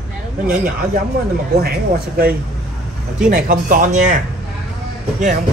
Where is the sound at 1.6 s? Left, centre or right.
Right.